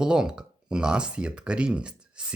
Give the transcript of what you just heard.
Поломка. У нас є така рівність.